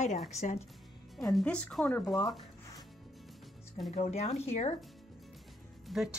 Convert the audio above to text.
Accent. And this corner block is going to go down here. The